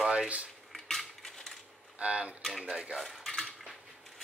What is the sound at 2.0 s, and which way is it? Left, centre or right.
Speech, right.